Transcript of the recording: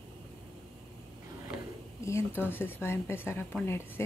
Y entonces va a empezar a ponerse.